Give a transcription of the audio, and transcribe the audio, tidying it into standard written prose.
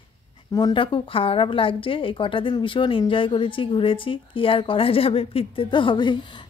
মনটা খুব খারাপ লাগছে। এই কটা দিন ভীষণ এনজয় করেছি, ঘুরেছি, কি আর করা যাবে, ফিরতে তো হবেই।